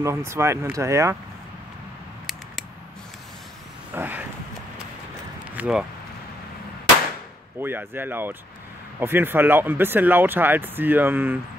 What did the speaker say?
Noch einen zweiten hinterher. So. Oh ja, sehr laut. Auf jeden Fall ein bisschen lauter als die